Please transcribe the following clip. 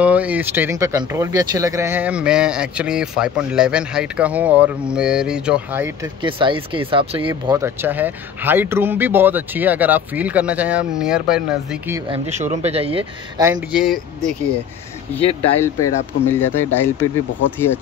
तो इस स्टीयरिंग पे कंट्रोल भी अच्छे लग रहे हैं। मैं एक्चुअली 5.11 हाइट का हूँ और मेरी जो हाइट के साइज़ के हिसाब से ये बहुत अच्छा है। हाइट रूम भी बहुत अच्छी है। अगर आप फील करना चाहें आप नियर बाय नज़दीकी MG showroom पे जाइए। एंड ये देखिए, ये डायल पैड आपको मिल जाता है। डायल पैड भी बहुत ही